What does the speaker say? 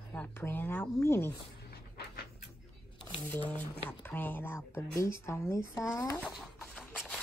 I printed out Minnie. And then I printed out the Beast on this side.